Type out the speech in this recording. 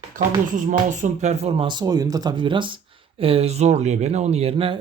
Kablosuz mouse'un performansı oyunda tabi biraz zorluyor beni. Onun yerine